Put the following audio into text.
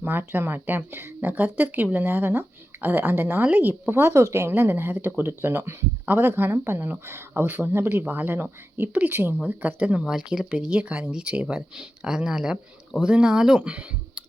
மாற்ற மாட்டேன். நான் கர்த்தருக்கு இவ்வளோ நேரம்னா அது அந்த நாளில் எப்போவாவது ஒரு டைமில் அந்த நேரத்தை கொடுத்துடணும். அவரை கனம் பண்ணணும், அவர் சொன்னபடி வாழணும். இப்படி செய்யும்போது கர்த்தர் நம்ம வாழ்க்கையில் பெரிய காரியங்கள் செய்வார். அதனால் ஒரு நாளும்.